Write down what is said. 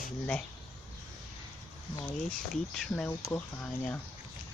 Moje śliczne ukochania.